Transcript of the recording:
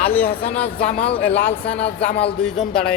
আলী হাসান আর জামাল, লাল সান আর জামাল দুইজন দাঁড়ায়।